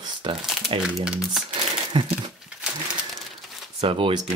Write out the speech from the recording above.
Stuff, aliens. So I've always been